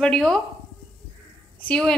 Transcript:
Video. See you.